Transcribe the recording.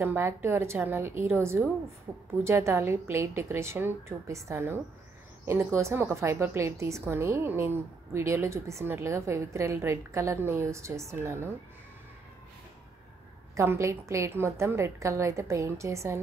Welcome back to our channel. ఈరోజు పూజా తాళి plate decoration చూపిస్తాను. ఇందుకోసం ఒక ఫైబర్ ప్లేట్ తీసుకొని నేను వీడియోలో చూపిస్తున్నట్లుగా ఫెవిక్రిల్ రెడ్ కలర్ని యూస్ చేస్తున్నాను. కంప్లీట్ ప్లేట్ మొత్తం రెడ్ కలర్ అయితే పెయింట్ చేశాను.